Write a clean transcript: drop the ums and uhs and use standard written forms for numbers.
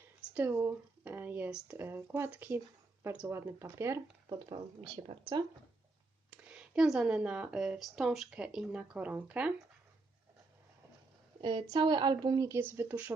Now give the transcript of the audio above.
Z tyłu jest gładki, bardzo ładny papier, podobał mi się bardzo. Wiązane na wstążkę i na koronkę. Cały albumik jest wytuszowany.